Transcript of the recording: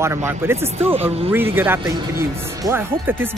Watermark, but it's still a really good app that you could use. Well, I hope that this